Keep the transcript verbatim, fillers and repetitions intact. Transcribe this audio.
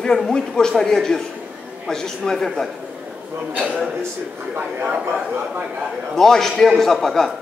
Governo muito gostaria disso, mas isso não é verdade. Nós temos a pagar.